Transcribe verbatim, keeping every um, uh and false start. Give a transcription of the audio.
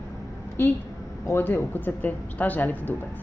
I ovde ukucate šta želite da ubacite.